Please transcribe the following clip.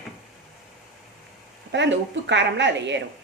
அப்போ தான் அந்த உப்பு காரம்லாம் அதில் ஏறும்.